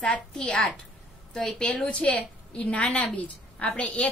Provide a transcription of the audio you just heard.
7 થી 8. તો એ પેલું છે એ નાના બીજ. આપણે એક.